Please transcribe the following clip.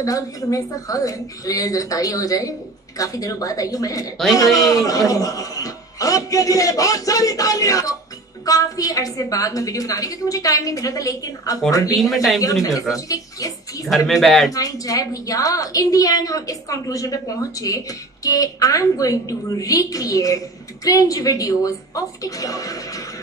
नाम है रुमैसा खान। ताली हो जाए, काफी दिनों बाद आई हूँ मैं। आपके लिए बहुत सारी तालियां। तो काफी अरसे बाद मैं वीडियो बना रही हूँ क्योंकि मुझे टाइम नहीं मिल रहा था, लेकिन अब क्वारंटीन में टाइम क्यों नहीं मिल रहा? कि किस चीज घर में बैठ। बनाई जाए भैया। इन दी एंड हम इस कंक्लूजन पे पहुंचे कि I am going to recreate cringe videos of TikTok.